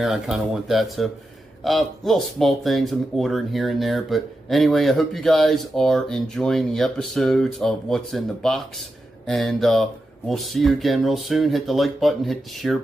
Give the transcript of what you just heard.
I kind of want that. So little small things I'm ordering here and there. But anyway, I hope you guys are enjoying the episodes of What's in the Box. And we'll see you again real soon. Hit the like button, hit the share.